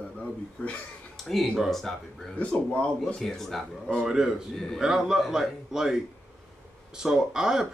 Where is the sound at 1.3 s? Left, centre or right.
Centre.